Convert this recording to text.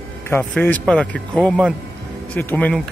Cafés para que coman, se tomen un